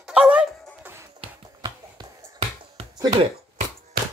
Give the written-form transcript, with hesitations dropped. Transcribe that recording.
All right. Click it.